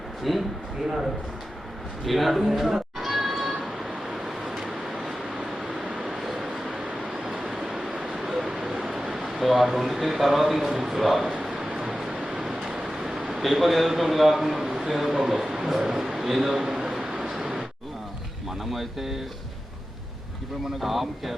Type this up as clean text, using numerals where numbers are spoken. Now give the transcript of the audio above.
ఉం? ఈనాడు. ఈనాడు. So ఆ 23 తర్వాత ఇంకా బుక్స్ రాదు. పేపర్ చదివేటోళ్ళు కాకుండా బుక్స్ చదివేటోళ్ళు వస్తున్నారు. ఏం చదువుకుంటారు? మనమైతే ఇప్పుడు మనకు టాప్.